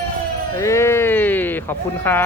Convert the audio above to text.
เอ้ยขอบคุณครับ